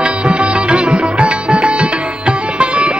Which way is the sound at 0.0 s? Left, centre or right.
Right.